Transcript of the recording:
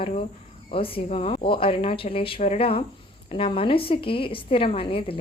ఓ శివ, ఓ అరుణాచలేశ్వరుడా, నా మనస్సుకి స్థిరం అనేది.